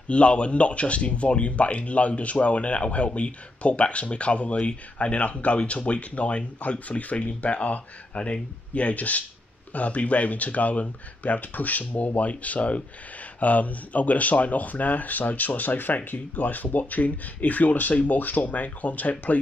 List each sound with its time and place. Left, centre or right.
0.1 s speech: left